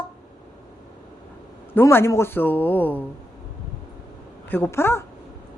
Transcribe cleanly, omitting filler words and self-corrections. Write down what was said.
너무 많이 먹었어. 배고파?